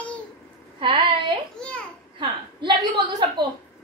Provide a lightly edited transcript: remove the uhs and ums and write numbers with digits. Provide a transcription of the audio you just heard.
हाय। हाँ, love you बोल दो सबको।